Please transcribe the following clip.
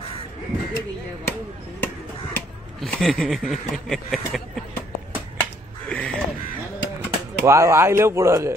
வாயிலே போடுவாங்க.